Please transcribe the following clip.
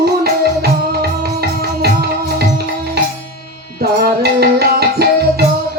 দ্বারে আছে।